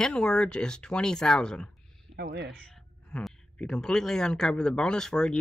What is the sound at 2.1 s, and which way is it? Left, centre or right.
Speech, right.